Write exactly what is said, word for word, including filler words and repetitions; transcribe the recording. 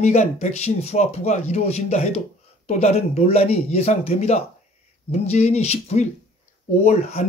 간 백신 스와프가 이루어진다 해도 또 다른 논란이 예상됩니다. 문재인이 십구 일 오월 한